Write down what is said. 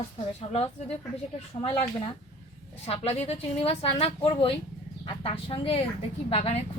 হবে। শাপলা বাছতে যদিও খুব বেশি একটা সময় লাগবে না। শাপলা দিয়ে তো চিংড়ি মাছ রান্না করবোই, আর তার সঙ্গে দেখি বাগানে।